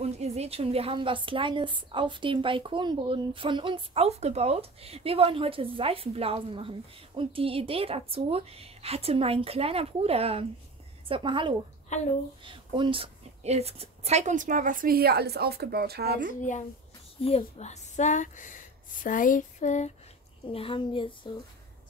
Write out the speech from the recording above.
Und ihr seht schon, wir haben was Kleines auf dem Balkonboden von uns aufgebaut. Wir wollen heute Seifenblasen machen. Und die Idee dazu hatte mein kleiner Bruder. Sag mal Hallo. Hallo. Und jetzt zeig uns mal, was wir hier alles aufgebaut haben. Also wir haben hier Wasser, Seife, wir haben hier so